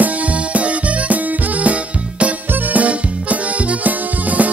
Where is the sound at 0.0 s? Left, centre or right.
Right.